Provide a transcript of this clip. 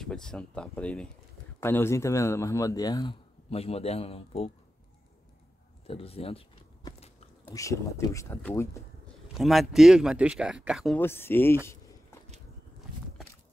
Pode sentar pra ele. Painelzinho tá vendo? Mais moderno. Mais moderno, né? Um pouco. Até 200. O cheiro, Matheus, tá doido. É Matheus, Matheus, car com vocês.